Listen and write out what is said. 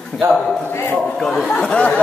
Gabi.